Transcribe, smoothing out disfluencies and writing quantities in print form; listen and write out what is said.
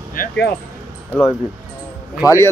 क्या? Alloy wheel खाली।